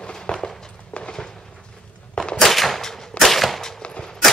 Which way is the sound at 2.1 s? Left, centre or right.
Left.